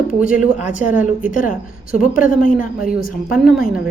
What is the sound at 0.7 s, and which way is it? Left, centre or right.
A woman's voice, left.